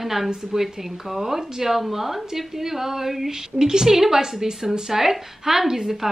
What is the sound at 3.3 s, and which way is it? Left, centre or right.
Speech, right.